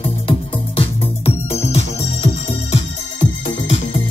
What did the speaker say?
(no speech)